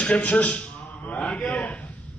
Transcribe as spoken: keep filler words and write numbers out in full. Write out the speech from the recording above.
Scriptures. Right.